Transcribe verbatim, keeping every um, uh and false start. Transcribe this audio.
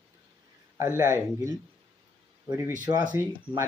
അല്ല എങ്കിൽ ഒരു വിശ്വാസി.